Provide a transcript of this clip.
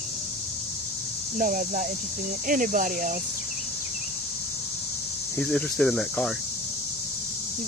No, I'm not interested in anybody else. He's interested in that car.